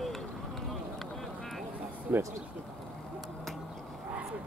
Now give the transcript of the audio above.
Missed.